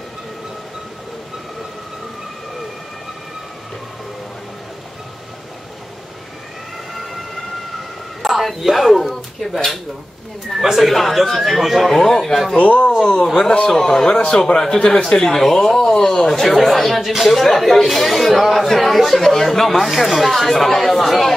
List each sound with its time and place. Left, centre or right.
8.2 s a sound: centre
10.5 s speech: centre
12.5 s speech: left
13.7 s speech: centre